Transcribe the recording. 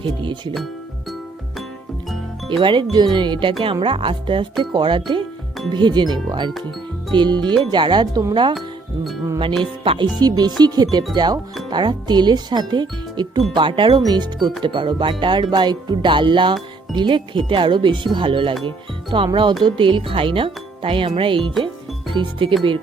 দিয়েছিল। এবারের জন্য এটাকে আমরা আস্তে আস্তে কড়াতে ভেজে নেব আর কি তেল দিয়ে। যারা তোমরা মানে স্পাইসি বেশি খেতে চাও, তারা তেলের সাথে একটু বাটারও মিক্সড করতে পারো। বাটার বা একটু ডালডা দিলে খেতে আরও বেশি ভালো লাগে। তো আমরা অত তেল খাই না, তাই আমরা এই যে ফ্রিজ থেকে বের।